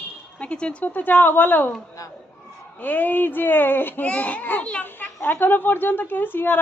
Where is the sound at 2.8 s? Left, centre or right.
Left.